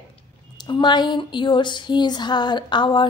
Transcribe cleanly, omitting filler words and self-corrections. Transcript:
Mine, yours, his, her, our.